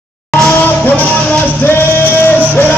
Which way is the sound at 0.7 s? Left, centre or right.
Left.